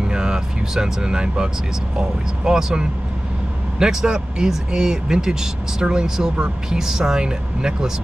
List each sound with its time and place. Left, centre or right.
0.0 s speech: centre